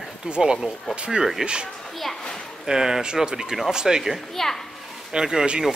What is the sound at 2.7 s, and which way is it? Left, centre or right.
Speech, centre.